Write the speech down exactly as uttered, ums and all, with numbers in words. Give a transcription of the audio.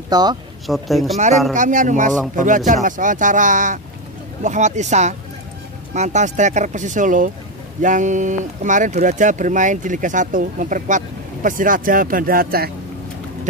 Shooting Star Kemarin kami anu Mas, Gemolong pemirsa. baru aja Mas wawancara Muhammad Isa, mantan striker Persis Solo yang kemarin baru aja bermain di Liga satu memperkuat Persiraja Banda Aceh.